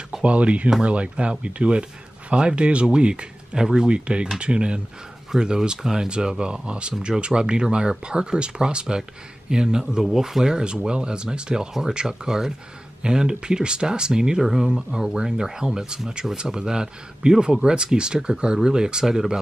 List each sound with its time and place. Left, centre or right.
0.2 s speech: right
14.4 s speech: centre